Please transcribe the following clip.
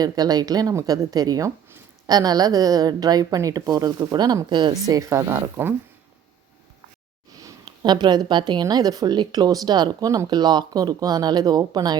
இருக்க லைட்லேயே நமக்கு அது தெரியும். அதனால் அது ட்ரைவ் பண்ணிட்டு போகிறதுக்கு கூட நமக்கு சேஃபாக தான் இருக்கும். அப்புறம் இது பார்த்திங்கன்னா இது ஃபுல்லி க்ளோஸ்டாக இருக்கும், நமக்கு லாக்கும் இருக்கும். அதனால் இது ஓப்பன் ஆகி.